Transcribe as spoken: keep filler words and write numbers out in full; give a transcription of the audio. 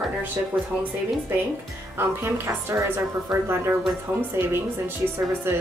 Partnership with Home Savings Bank. Um, Pam Kester is our preferred lender with Home Savings, and she services